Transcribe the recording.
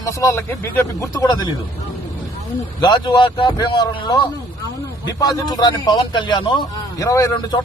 ముసలాళ్ళకి BJP గుర్తు కూడా తెలియదు. గాజువాక, భీమవరంలో డిపాజిట్లు రాని పవన్ కళ్యాణ్ 22 చోట్ల.